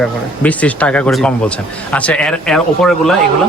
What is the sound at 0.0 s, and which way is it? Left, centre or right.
A man's voice, centre.